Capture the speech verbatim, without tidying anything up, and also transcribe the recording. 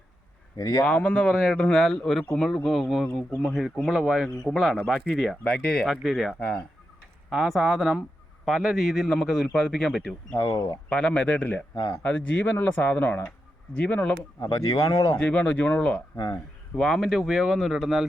എനിക്ക് വാമെന്ന് പറഞ്ഞു കഴിഞ്ഞാൽ ഒരു കുമിൾ കുമിള കുമിള കുമിളാണ്, bacteria. Bacteria. Bacteria. ആ ആ സാധനം പല രീതിയിൽ നമുക്കത് ഉൽപ്പാദിപ്പിക്കാൻ പറ്റും, ആ ഉവ്വ് ഉവ്വ്. പല മെത്തേഡിൽ. ആ. അത് ജീവനുള്ള സാധനമാണ്, ജീവനുള്ള അപ്പൊ ജീവാണുവളം. ജീവാണു ജീവനുള്ളതാണ്. ആ. വാമിൻ്റെ ഉപയോഗം എന്ന് പറഞ്ഞാൽ.